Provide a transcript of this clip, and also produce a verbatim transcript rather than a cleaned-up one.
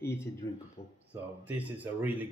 Easy drinkable. So this is a really